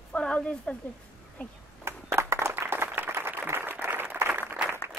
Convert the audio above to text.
For all these facilities. Thank you.